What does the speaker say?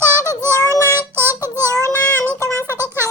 Cat যেও না, cat যেও না, আমি তোমার সাথে খেলা।